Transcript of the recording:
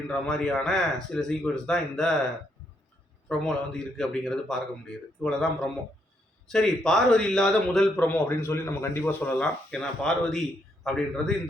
மாதிரியான சில சீக்வன்ஸ் தான் இந்த ப்ரொமோவில் வந்து இருக்குது அப்படிங்கிறது பார்க்க முடியுது. இவ்வளோ தான் ப்ரொமோ. சரி, பார்வதி இல்லாத முதல் ப்ரொமோ அப்படின்னு சொல்லி நம்ம கண்டிப்பாக சொல்லலாம். ஏன்னா பார்வதி அப்படின்றது இந்த